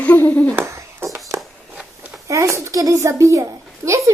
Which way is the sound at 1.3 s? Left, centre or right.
Centre.